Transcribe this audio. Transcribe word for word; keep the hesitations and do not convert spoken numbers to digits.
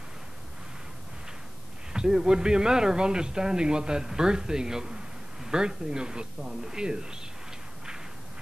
See, it would be a matter of understanding what that birthing of, birthing of the Son is.